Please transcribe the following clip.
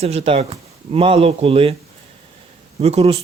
Це вже так, мало коли використовую.